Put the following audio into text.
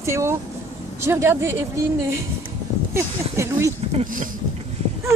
Théo, je vais regarder Evelyne et Louis.